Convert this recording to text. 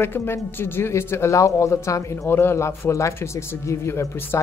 Recommend to do is to allow all the time in order for Life360 to give you a precise.